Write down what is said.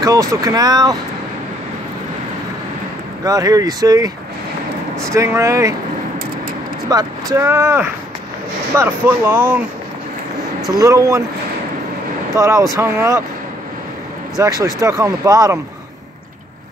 Coastal Canal. Got here, you see, stingray. It's about a foot long. It's a little one. Thought I was hung up. It's actually stuck on the bottom.